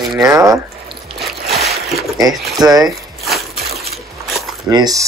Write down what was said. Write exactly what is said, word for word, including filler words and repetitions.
Nada. Este es.